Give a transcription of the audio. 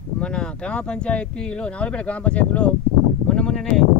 మన గ్రామ పంచాయతీలో, నాగులపేట గ్రామ పంచాయతీలో మొన్ననే.